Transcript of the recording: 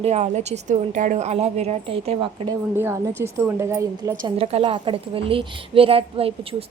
ఆలోచిస్తూ ఉంటాడు. అలా విరాట్ అయితే అక్కడే ఉండి ఆలోచిస్తూ ఉండగా ఇంతలో చంద్రకళ అక్కడికి వెళ్ళి విరాట్ వైపు చూస్తూ.